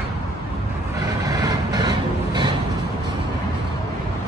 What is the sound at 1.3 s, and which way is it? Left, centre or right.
Vehicle, centre.